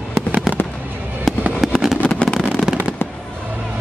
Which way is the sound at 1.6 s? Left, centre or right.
Centre.